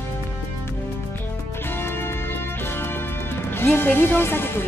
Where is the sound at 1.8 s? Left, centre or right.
Left.